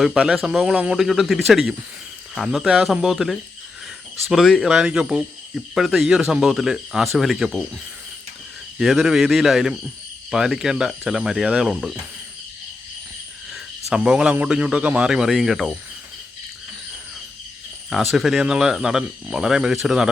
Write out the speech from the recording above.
പല സംഭവങ്ങളും അങ്ങോട്ടും ഇങ്ങോട്ടും തിരിച്ചടിക്കും. അന്നത്തെ ആ സംഭവത്തിൽ സ്മൃതി ഇറാനിക്കൊപ്പവും ഇപ്പോഴത്തെ ഈ ഒരു സംഭവത്തിൽ ആസിഫ് അലിക്കൊപ്പവും. ഏതൊരു വേദിയിലായാലും പാലിക്കേണ്ട ചില മര്യാദകളുണ്ട്. സംഭവങ്ങൾ അങ്ങോട്ടും ഇങ്ങോട്ടുമൊക്കെ മാറി മറിയും കേട്ടോ. ആസിഫ് അലി എന്നുള്ള നടൻ വളരെ മികച്ചൊരു നടൻ.